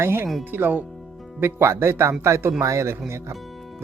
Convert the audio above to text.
แห้งที่เรา ไปกวาดได้ตามใต้ต้นไม้อะไรพวกนี้ครับ